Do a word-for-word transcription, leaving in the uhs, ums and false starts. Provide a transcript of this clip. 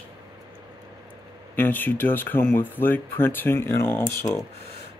And she does come with leg printing and also